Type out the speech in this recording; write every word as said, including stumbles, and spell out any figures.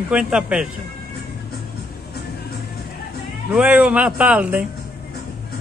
Cincuenta pesos. Luego, más tarde,